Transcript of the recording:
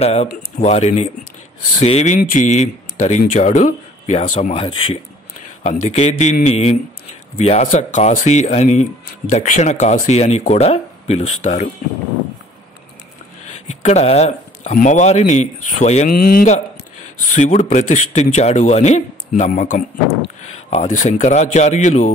వారిని సేవించి తరించాడు వ్యాస మహర్షి. అందుకే దీన్ని వ్యాస కాశీ అని, దక్షిణ కాశీ అని కూడా పిలుస్తారు. ఇక్కడ అమ్మవారిని స్వయంగా శివుడు ప్రతిష్ఠించాడు అని నమ్మకం. ఆది శంకరాచార్యులు.